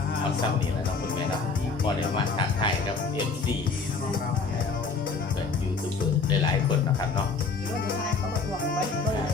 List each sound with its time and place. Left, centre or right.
2.1 s speech: centre